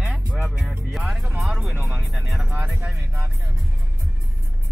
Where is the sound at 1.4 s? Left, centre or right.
Centre.